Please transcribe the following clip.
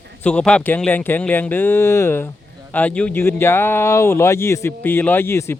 สุขภาพแข็งแรงแข็งแรงเด้ออายุยืนยาว120 ปี120